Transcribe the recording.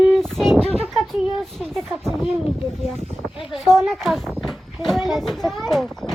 Şey Dudu katılıyor, siz de katılayım mı dedi. Evet. Sonra kastık korku.